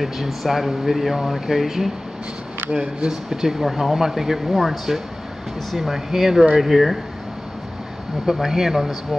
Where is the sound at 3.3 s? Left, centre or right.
Centre.